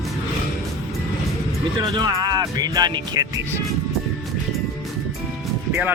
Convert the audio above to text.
મિત્રો, જો આ ભીંડાની ખેતી છે. પેલા.